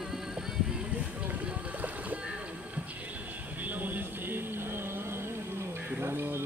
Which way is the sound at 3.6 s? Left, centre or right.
Right.